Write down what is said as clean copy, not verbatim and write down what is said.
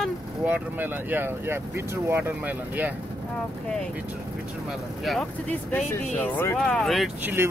Watermelon, yeah, bitter watermelon, yeah. Okay. Bitter melon, yeah. Look to these babies. This is red, wow. Red chili.